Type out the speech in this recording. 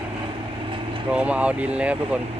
รอมาเอาดินเลยครับทุกคน